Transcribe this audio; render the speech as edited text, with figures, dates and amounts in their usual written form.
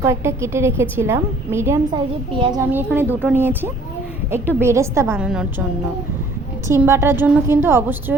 কয়েকটা কেটে রেখেছিলাম। মিডিয়াম সাইজের পেঁয়াজ আমি এখানে দুটো নিয়েছি একটু বেরেস্তা বানানোর জন্য। সিম বাটার জন্য কিন্তু অবশ্যই।